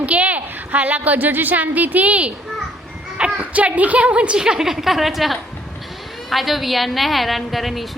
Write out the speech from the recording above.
કે હાલા કરજો છો શાંતિથી. આ ચડ્ડી કેમ ઊંચી કર કર કરો છો? આ જો વિયાનને હેરાન કરે નિશુ.